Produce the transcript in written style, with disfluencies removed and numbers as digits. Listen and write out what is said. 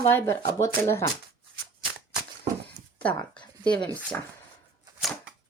Viber або Telegram. Так, дивимося.